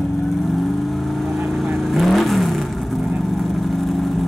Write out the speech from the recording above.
(no speech)